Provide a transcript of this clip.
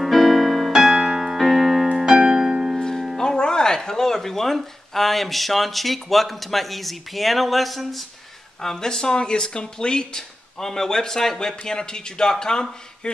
All right, hello everyone. I am Sean Cheek. Welcome to my Easy Piano Lessons. This song is complete on my website, webpianoteacher.com.